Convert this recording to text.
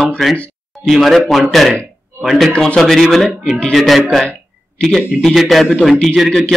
हूँ फ्रेंड्स, तो ये हमारे पॉइंटर है। पॉइंटर कौन सा वेरिएबल है, इंटीजर टाइप का है, ठीक है। इंटीजर टाइप है तो इंटीजर का क्या